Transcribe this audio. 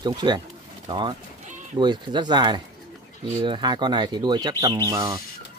Chống chuyển. Đó, đuôi rất dài này. Như hai con này thì đuôi chắc tầm.